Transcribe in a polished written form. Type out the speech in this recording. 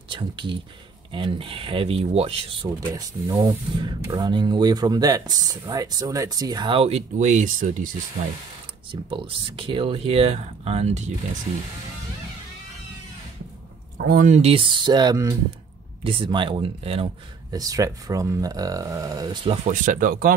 Chunky and heavy watch, so there's no running away from that, right? So let's see how it weighs. So this is my simple scale here, and you can see on this, this is my own, you know, a strap from slavwatchstrap.com.